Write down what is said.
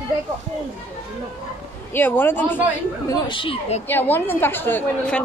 They got horns as well, they're not. Yeah, one of them. They're not sheep. Yeah, one of them's actually.